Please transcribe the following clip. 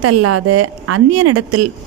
அல்லாத அந்நியனிடத்தில்.